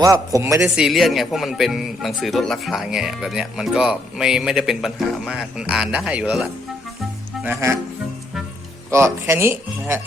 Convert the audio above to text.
ว่าผมไม่ได้ซีเรียสไง เพราะมันเป็นหนังสือลดราคาไงแบบเนี้ยมันก็ไม่ได้เป็นปัญหามาก มันอ่านได้อยู่แล้วล่ะ นะฮะ ก็แค่นี้นะฮะ